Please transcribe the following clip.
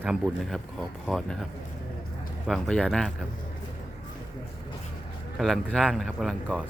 ทำบุญนะครับ ขอพรนะครับ วังพญานาคครับ กำลังสร้างนะครับกำลังก่อ